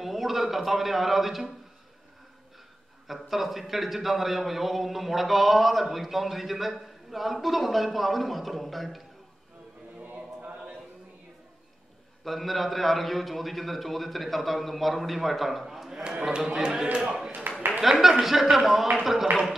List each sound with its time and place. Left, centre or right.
0.0 s a man's voice: centre
3.1 s a man's voice: centre
10.0 s chant: right
12.3 s a man's voice: centre
16.0 s a man's voice: right